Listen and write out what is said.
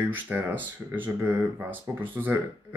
Już teraz, żeby was po prostu